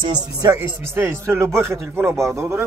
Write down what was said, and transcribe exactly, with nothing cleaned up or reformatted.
S бисту як, S бисту се, S бисту, любой хел телефона, бародаро, дорем.